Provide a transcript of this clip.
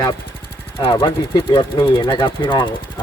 ครับ วันที่ 11 นี้นะครับพี่น้อง